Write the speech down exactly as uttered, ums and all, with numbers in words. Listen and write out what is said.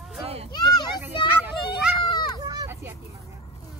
Yeah, That's yucky, Margot.